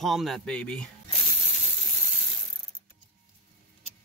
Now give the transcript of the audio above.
Palm that baby.